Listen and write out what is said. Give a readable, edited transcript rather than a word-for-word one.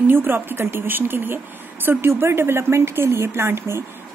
New crop की cultivation के लिए। सो ट्यूबर डेवलपमेंट के लिए प्लांट में।